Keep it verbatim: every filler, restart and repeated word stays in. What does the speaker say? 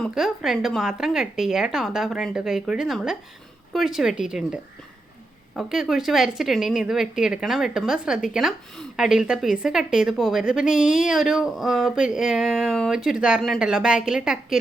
നമുക്ക് ഫ്രണ്ട് മാത്രം കട്ട് ചെയ്യാം കേട്ടോ. അതാ ഫ്രണ്ട് കൈക്കുഴി നമ്മൾ കുഴിച്ച് വെട്ടിയിട്ടുണ്ട്. ഓക്കെ, കുഴിച്ച് വരച്ചിട്ടുണ്ട്. ഇനി ഇത് വെട്ടിയെടുക്കണം. വെട്ടുമ്പോൾ ശ്രദ്ധിക്കണം, അടിയിലത്തെ പീസ് കട്ട് ചെയ്ത് പോകരുത്. പിന്നെ ഈ ഒരു ചുരിദാറിനുണ്ടല്ലോ ബാക്കിൽ ടക്കില്ല.